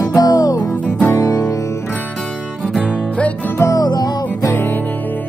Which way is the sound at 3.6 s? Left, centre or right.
Left.